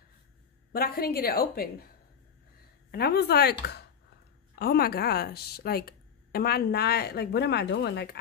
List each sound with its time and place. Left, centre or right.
0.7 s speech: left
2.9 s speech: left